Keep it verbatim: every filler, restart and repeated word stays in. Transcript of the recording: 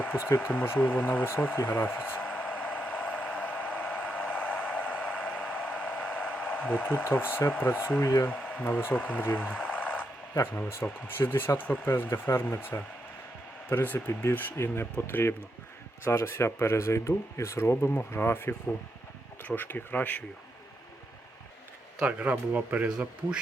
Запустити, можливо, на високій графіці. Бо тут все працює на високому рівні. Як на високому? шістдесят F P S для ферми це, в принципі, більш і не потрібно. Зараз я перезайду і зробимо графіку трошки кращою. Так, гра була перезапущена.